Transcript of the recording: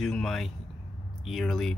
Doing my yearly